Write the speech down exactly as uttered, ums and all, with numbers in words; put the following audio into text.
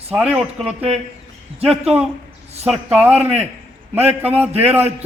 سارے اٹھ کھلوتے، جس توں سرکار نے، میں کہاں، دیر آئے۔